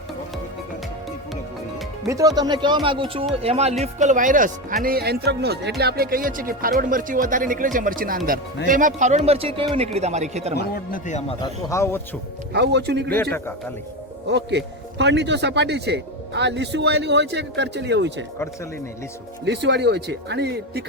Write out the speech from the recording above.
રોગ પ્રતિકાર શક્તિ પૂરેપૂરી છે. મિત્રો, તમને કહેવા માંગુ છું, એમાં લીફકલ વાયરસ અને એન્થ્રેકનોઝ, એટલે આપણે કહીએ છીએ કે ફારવર્ડ મરચી વધારે નીકળે છે મરચીના અંદર, તો એમાં ફારવર્ડ મરચી કેવી નીકળી તમારી ખેતરમાં? ફોરવર્ડ નથી આમાં થતું, હાવ ઓછું. આવું ઓછું નીકળ્યું છે? બે ટકા ખાલી. ઓકે, ફળની જો સપાટી છે, આ લીસુવાળી હોય છે કે કરચલી હોય છે? કરચલી નહીં, લીસું. લીસુવાળી હોય છે. આની.